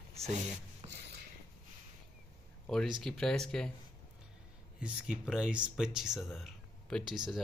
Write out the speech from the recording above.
सही है। और इसकी प्राइस क्या है? इसकी प्राइस 25,000। 25,000।